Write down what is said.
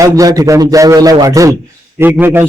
ज्या ठिकाणी ज्या वेळेला वाढेल, एकमेकांशी.